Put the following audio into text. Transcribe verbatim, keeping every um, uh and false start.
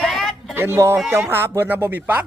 เห็นบ่เจ้าภาพเพิ่นน่ะบ่มีปัก